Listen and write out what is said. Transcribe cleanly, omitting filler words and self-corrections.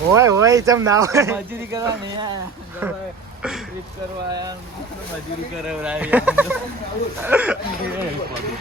હોય હોય, ચમ ના હોય? મજૂરી કરવા નહીં આયા, ટ્રીપ કરવા આયા, મજૂરી કરાવડાવી.